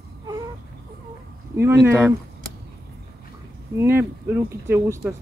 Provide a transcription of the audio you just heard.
Ivane, ne rukice u usta.